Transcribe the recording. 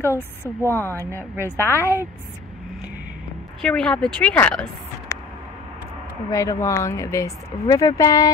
Swan resides. Here we have the treehouse right along this riverbed.